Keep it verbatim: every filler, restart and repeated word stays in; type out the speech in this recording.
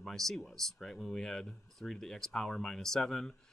My c was, right? When we had three to the x power minus seven.